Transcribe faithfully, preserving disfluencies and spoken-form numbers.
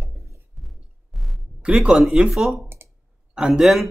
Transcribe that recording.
Click on info and then.